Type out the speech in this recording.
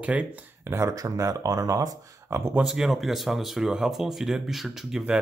and how to turn that on and off. But once again, I hope you guys found this video helpful. If you did, be sure to give that